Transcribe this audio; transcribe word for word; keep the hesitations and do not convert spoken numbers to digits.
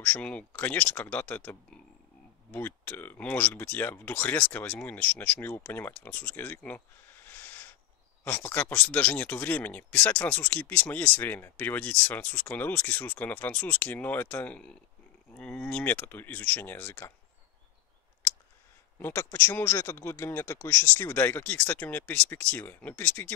Общем, ну, конечно, когда-то это будет, может быть, я вдруг резко возьму и нач- начну его понимать, французский язык, но пока просто даже нету времени. Писать французские письма есть время, переводить с французского на русский, с русского на французский, но это не метод изучения языка. Ну так почему же этот год для меня такой счастливый? Да, и какие, кстати, у меня перспективы? Ну, перспективы.